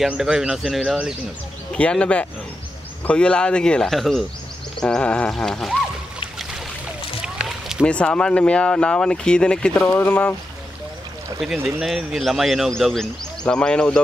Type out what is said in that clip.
කියන්න බෑ වෙනස් වෙන වෙලාවල ඉතින් අපි. කියන්න බෑ. කොයි වෙලාවද කියලා. ඔව්. මේ සාමාන්‍ය මෙයා නාවන කී දෙනෙක් විතර ඕනද මාම? අපි ඉතින් දෙන්න ඉතින් ළමයි එනවා උදව් වෙන්න. ළමයි එන උදව්.